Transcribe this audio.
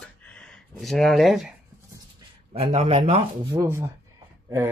Je l'enlève. Bah, normalement, vous.